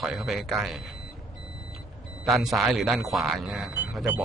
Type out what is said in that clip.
ถอยเข้าไปใกล้ ด้านซ้ายหรือด้านขวาอย่างเงี้ยเขาจะบอก